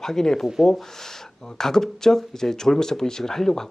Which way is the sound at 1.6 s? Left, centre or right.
Centre.